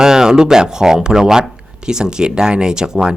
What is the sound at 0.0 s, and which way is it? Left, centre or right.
Speech, centre.